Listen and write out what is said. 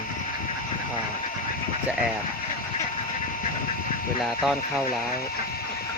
จะแอบ เวลาต้อนเข้าแล้ว